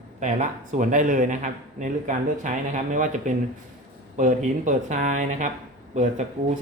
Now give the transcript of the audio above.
แต่ละส่วนได้เลยนะครับ ในเรื่องการเลือกใช้นะครับ ไม่ว่าจะเป็น เปิดหินเปิดทรายนะครับ เปิดสกรู